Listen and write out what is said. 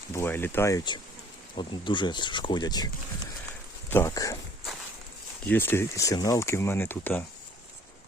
Буває, літають, от дуже шкодять. Так. Є і сигналки в мене тут.